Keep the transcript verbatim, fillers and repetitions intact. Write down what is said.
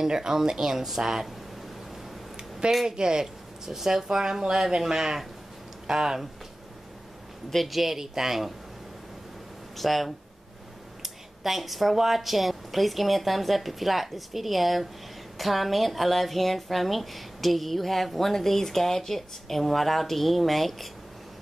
On the inside. Very good. So, so far I'm loving my um, Veggetti thing. So, thanks for watching. Please give me a thumbs up if you like this video. Comment. I love hearing from you. Do you have one of these gadgets, and what all do you make?